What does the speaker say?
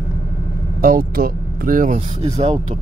Auto prijevoz iz auto.